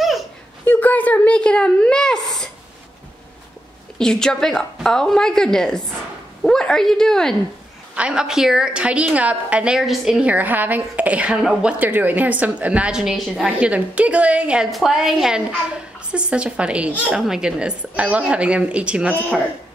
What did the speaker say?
You guys are making a mess. You're jumping, oh my goodness. What are you doing? I'm up here tidying up and they are just in here having, I don't know what they're doing. They have some imagination. I hear them giggling and playing, and this is such a fun age. Oh my goodness. I love having them 18 months apart.